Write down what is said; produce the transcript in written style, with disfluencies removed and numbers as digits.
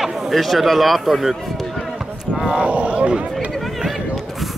Ist ja der Lauf doch nicht. Gut.